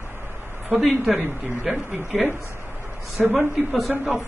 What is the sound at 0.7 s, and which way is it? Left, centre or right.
Speech, centre.